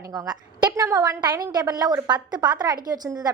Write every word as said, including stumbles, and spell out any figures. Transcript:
பண்ணிக்கோங்க. Tip number one, dining டேபிளில் ஒரு பத்து பாத்திரம் அடுக்கி வச்சிருந்தது.